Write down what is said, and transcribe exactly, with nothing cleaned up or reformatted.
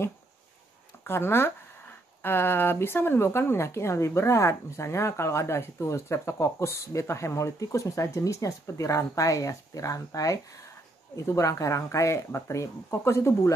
Karena uh, bisa menimbulkan penyakit yang lebih berat. Misalnya kalau ada situ Streptococcus beta hemolyticus, misalnya jenisnya seperti rantai ya, seperti rantai itu berangkai-rangkai bakteri. Kokus itu bulat.